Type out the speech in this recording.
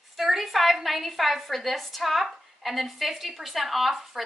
$35.95 for this top, and then 50% off for